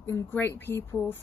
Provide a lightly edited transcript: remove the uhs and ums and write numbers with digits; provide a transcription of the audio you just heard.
and great people.